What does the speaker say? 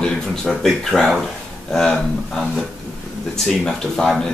In front of a big crowd, and the team after 5 minutes.